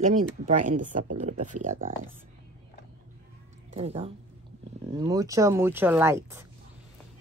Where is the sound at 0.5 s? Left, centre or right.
Right.